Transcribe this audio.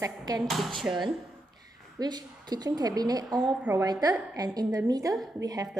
Second kitchen, which kitchen cabinet all provided, and in the middle we have the